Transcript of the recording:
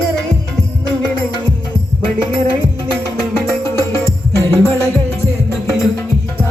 നിന്നു വിളങ്ങി, മണിയറയിൽ നിന്നു വിളങ്ങി, കരിവളകൾ ചേർന്ന് കിലുങ്ങി.